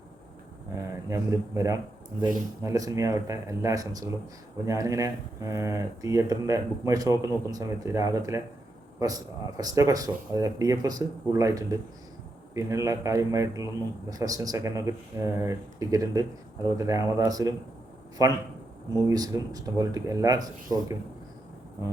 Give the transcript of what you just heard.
ഞാൻ വരാം. എന്തായാലും നല്ല സിനിമയാവട്ടെ, എല്ലാ ആശംസകളും. അപ്പോൾ ഞാനിങ്ങനെ തിയേറ്ററിന്റെ book my show ഒക്കെ നോക്കുന്ന സമയത്ത് രാഗത്തിലെ first show, അതായത് FDFS ഫുള്ളായിട്ടുണ്ട്. പിന്നെയുള്ള കാര്യമായിട്ടുള്ളൊന്നും ഫസ്റ്റും സെക്കൻഡൊക്കെ ടിക്കറ്റ് ഉണ്ട്. അതുപോലെ തന്നെ രാമദാസിലും ഫൺ മൂവീസിലും ഇഷ്ടംപോലെ ടിക്കറ്റ്, എല്ലാ ഷോയ്ക്കും.